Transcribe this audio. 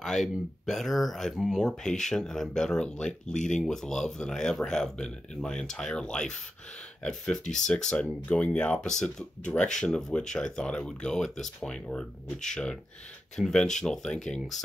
I'm better, I'm more patient, and I'm better at leading with love than I ever have been in my entire life. At 56, I'm going the opposite direction of which I thought I would go at this point, or which conventional thinking.